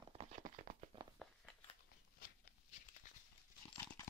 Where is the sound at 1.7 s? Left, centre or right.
Left.